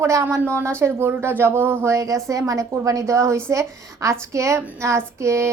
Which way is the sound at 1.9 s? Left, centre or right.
Right.